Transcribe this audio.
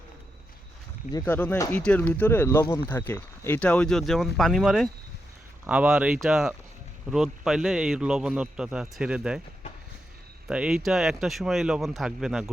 যে কারণে ইটের ভিতরে লবণ থাকে। এইটা ওই যে যেমন পানি মারে, আবার এইটা রোদ পাইলে এই লবণটা ছেড়ে দেয়। তা এইটা একটা সময় এই লবণ থাকবে না।